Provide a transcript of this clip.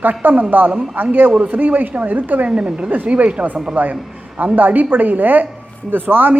கஷ்டம் வந்தாலும் அங்கே ஒரு ஸ்ரீ வைஷ்ணவன் இருக்க வேண்டும் என்றது ஸ்ரீ வைஷ்ணவ சம்பிரதாயம். அந்த அடிப்படையிலே இந்த சுவாமி.